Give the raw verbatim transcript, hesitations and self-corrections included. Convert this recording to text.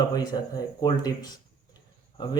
પૈસા થાય, call tips. હવે.